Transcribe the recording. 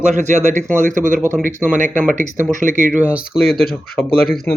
ক্লাসে যে আদায় টিক্স দেখতে পাবেন, প্রথম টিক্স মানে 1 নাম্বার টিক্স প্রশ্ন লিখে ইউটিউবে হাস করলে সবগুলো টিক্স।